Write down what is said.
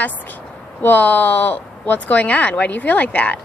Ask, well, what's going on? Why do you feel like that?